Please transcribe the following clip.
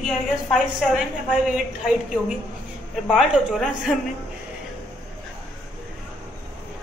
I guess 5'7" या 5'8" height की होगी। मेरे बाल टच हो रहे हैं सामने।